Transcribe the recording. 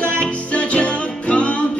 Like such a